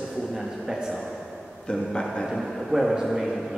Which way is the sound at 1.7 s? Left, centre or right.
Centre.